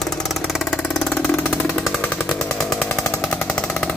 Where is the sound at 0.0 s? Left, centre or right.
Centre.